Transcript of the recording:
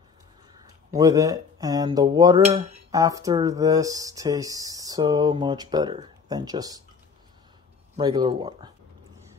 with it, and the water after this tastes so much better than just regular water.